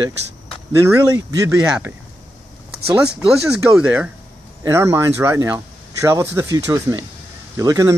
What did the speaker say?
Then really, you'd be happy. So let's just go there in our minds right now. Travel to the future with me. You look in the